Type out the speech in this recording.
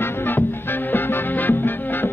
(no speech)